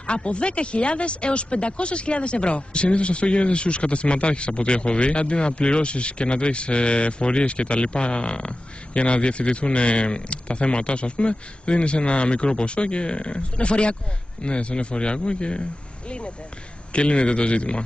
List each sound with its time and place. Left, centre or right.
0.0 s speech: left